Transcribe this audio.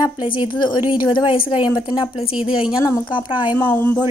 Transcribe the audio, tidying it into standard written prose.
Apply ചെയ്ത് ഒരു 20 വയസ്സ് കഴിയുമ്പോൾ തന്നെ അപ്ലൈ ചെയ്ത് കഴിഞ്ഞാൽ നമുക്ക് ആ പ്രായമാവുമ്പോൾ.